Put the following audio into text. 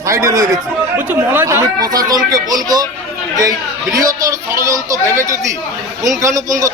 সাইডে রয়ে গেছি। আমি প্রশাসনকে বলবো যে এই বৃহত্তর ষড়যন্ত্র ভেবে যদি পুঙ্খানুপুঙ্খ।